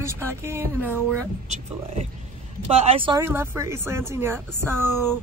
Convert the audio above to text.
Finished packing and now we're at Chick-fil-A. But I still haven't left for East Lansing yet, so.